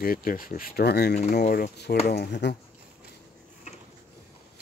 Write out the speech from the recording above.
Get this restraining order put on him.